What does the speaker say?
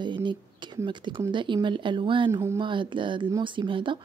يعني كيف ما قلت لكم دائما الألوان هما هذا الموسم هذا.